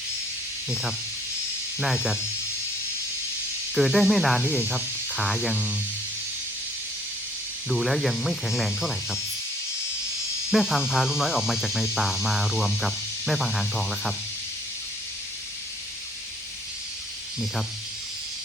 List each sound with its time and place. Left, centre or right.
0.7 s speech: centre
3.8 s speech: centre
7.7 s speech: centre
10.5 s speech: centre